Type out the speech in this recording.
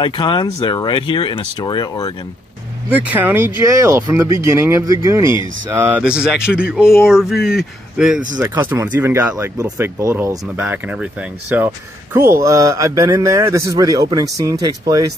Icons, they're right here in Astoria, Oregon. The county jail from the beginning of the Goonies. This is actually the ORV. This is a custom one. It's even got like little fake bullet holes in the back and everything. So cool. I've been in there. This is where the opening scene takes place.